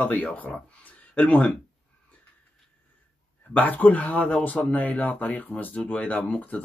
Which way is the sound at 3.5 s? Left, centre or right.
Left.